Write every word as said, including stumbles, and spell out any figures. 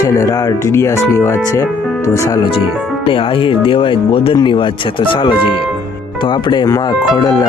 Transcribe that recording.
છે ને રાળ ટીડીયાસની વાત છે, તો ચાલો જઈએ. અને આહિર દેવાયત બોદરની વાત છે, તો ચાલો જઈએ. તો આપણે માં ખોડલના.